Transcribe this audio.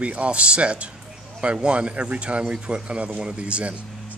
Be offset by one every time we put another one of these in.